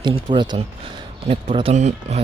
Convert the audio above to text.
দিন পুরাতন, অনেক পুরাতন।